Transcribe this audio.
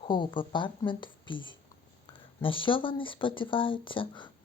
Хоуп Апартмент в Пізі. На що вони сподіваються?